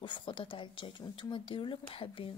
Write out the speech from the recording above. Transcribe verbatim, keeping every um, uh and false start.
والفخوضه تاع الدجاج، وأنتم ديروا لكم حابين.